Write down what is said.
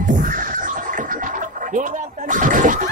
जोरदार ताली।